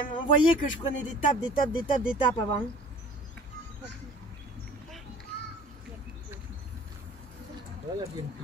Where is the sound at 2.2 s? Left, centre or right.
Centre.